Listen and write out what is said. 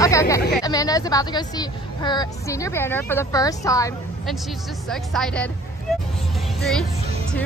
Okay. Amanda is about to go see her senior banner for the first time, and she's just so excited. 3, 2,